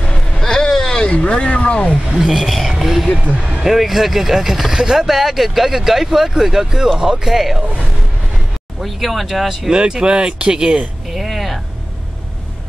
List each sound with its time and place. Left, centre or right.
0.0 s vehicle: left
0.4 s vehicle: centre
1.0 s speech: left
2.1 s speech: centre
8.7 s speech: centre
9.7 s speech: centre
11.1 s a sound: centre